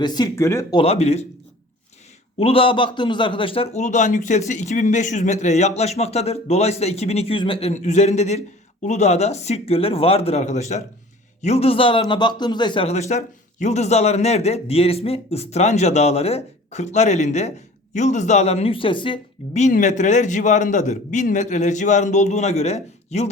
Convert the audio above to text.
Ve Sirk Gölü olabilir. Uludağ'a baktığımızda arkadaşlar Uludağ'ın yükseltisi 2500 metreye yaklaşmaktadır. Dolayısıyla 2200 metrenin üzerindedir. Uludağ'da sirk gölleri vardır arkadaşlar. Yıldız Dağları'na baktığımızda ise arkadaşlar Yıldız Dağları nerede? Diğer ismi Istranca Dağları, Kırklareli'nde. Yıldız Dağları'nın yükseltisi 1000 metreler civarındadır. 1000 metreler civarında olduğuna göre Yıldız